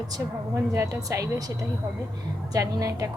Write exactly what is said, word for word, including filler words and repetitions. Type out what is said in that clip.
হচ্ছে ভগবান যেটা চাইবে সেটাই হবে, জানি না এটা।